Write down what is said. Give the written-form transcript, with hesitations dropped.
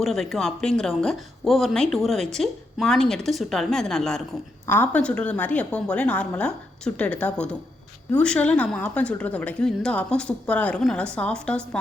ஊற வைக்கும் அப்படிங்கிறவங்க ஓவர் நைட் ஊற வச்சு மார்னிங் எடுத்து சுட்டாலுமே அது நல்லாயிருக்கும். ஆப்பம் சுடுறது மாதிரி எப்பவும் போல் நார்மலாக சுட்டு எடுத்தால் போதும். யூஸ்வலாக நம்ம ஆப்பம் சுடுறதை விடைக்கும் இந்த ஆப்பம் சூப்பராக இருக்கும். நல்லா சாஃப்டாக.